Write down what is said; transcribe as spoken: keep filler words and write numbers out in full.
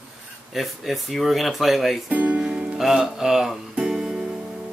If if you were gonna play like uh, um.